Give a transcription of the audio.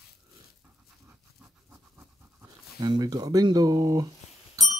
And we've got a bingo.